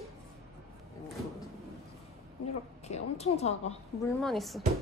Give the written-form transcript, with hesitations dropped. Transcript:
이렇게 엄청 작아. 물만 있어.